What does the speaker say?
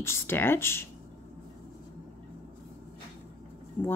Stitch.